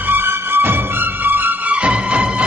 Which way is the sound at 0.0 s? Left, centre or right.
Right.